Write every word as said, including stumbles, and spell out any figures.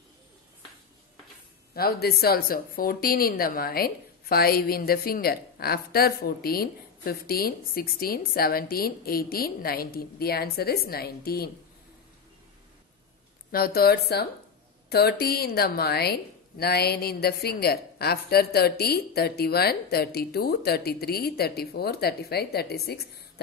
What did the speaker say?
Now this also, fourteen in the mind, five in the finger. After fourteen, fifteen, sixteen, seventeen, eighteen, nineteen. The answer is nineteen. Now third sum, thirty in the mind, nine in the finger. After thirty, thirty-one, thirty-two, thirty-three, thirty-four, thirty-five, thirty-six,